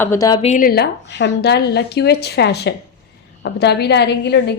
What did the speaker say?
അബുദാബിയിലുള്ള ഹംദാനിലുള്ള QH fashion. അബുദാബിയിൽ ആരെങ്കിലും ഉണ്ടെങ്കിൽ.